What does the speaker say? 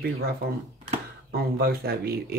Be rough on both of you.